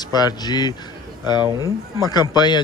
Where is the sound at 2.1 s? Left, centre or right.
Centre.